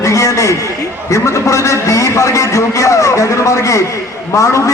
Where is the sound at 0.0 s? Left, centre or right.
Left.